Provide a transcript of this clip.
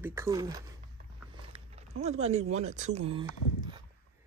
Be cool. I wonder if I need one or two on.